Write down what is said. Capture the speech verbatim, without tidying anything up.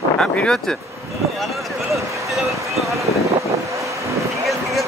হ্যাঁ, ভিডিও হচ্ছে।